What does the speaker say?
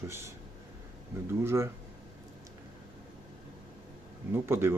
Щось не дуже. Ну, подивимося.